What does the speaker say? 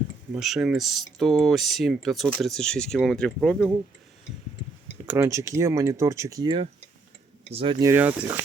Машини 107 536 км пробігу. Екранчик є, моніторчик є. Задній ряд.